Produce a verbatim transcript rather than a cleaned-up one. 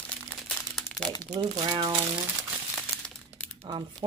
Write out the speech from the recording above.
Light blue brown, um, four.